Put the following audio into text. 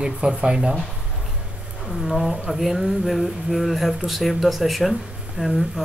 It for 5 now. Now again we will have to save the session and